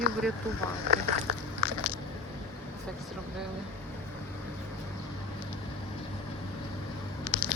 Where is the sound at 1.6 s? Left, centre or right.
Right.